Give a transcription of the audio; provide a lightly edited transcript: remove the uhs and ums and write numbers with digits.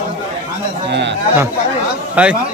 Hai.